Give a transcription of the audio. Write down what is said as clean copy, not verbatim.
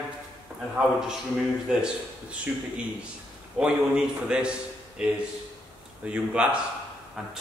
And how it just removes this with super ease. All you'll need for this is the Yumglass and